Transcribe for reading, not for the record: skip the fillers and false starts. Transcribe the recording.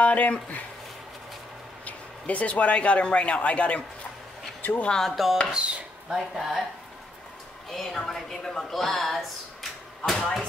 Got him. This is what I got him right now. I got him 2 hot dogs like that. And I'm gonna give him a glass of ice.